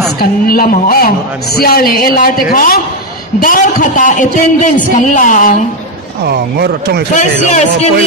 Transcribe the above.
Kan lamang o CR le LR te kha dar khata attendance kan la ang. Ngor tong. First year, second.